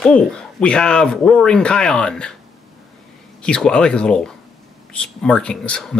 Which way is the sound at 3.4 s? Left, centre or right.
Centre.